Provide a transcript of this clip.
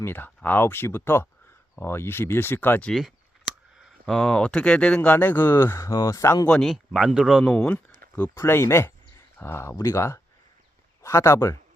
9시부터 21시까지 어떻게 되든 간에 그 쌍권이 만들어 놓은 그 프레임에 우리가 화답을